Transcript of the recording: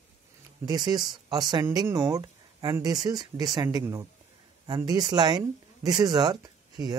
This is ascending node and this is descending node, and this line, this is earth here.